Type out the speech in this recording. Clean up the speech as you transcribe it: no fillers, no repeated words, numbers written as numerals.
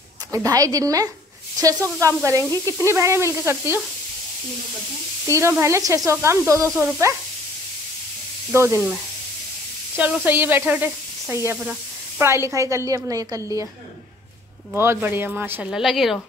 2.5 दिन में 600 का काम करेंगी। कितनी बहनें मिलकर करती हो? तीनों बहनें 600 का काम, 200-200 रुपये 2 दिन में। चलो सही है, बैठे बैठे सही है, अपना पढ़ाई लिखाई कर लिया, अपना ये कर लिया, बहुत बढ़िया माशाल्लाह, लगे रहो।